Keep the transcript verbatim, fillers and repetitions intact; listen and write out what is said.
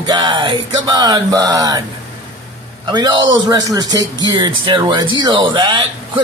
Guy. Come on, man. I mean, all those wrestlers take gear and steroids. You know that. Quit.